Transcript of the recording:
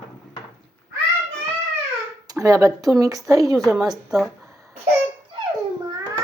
હવે આ બધું મિક્સ થઈ ગયું છે મસ્ત.